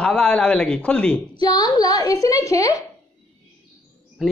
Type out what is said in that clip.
हवा आवे लगी, खोल दी। जांगला एसी नहीं खे।